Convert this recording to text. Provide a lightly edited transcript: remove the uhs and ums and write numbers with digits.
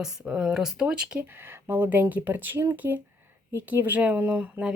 Росточки, молоденькі перчинки, які вже воно навіть.